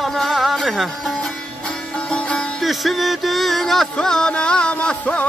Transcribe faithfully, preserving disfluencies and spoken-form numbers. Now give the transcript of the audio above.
Düşüvüdün asonam.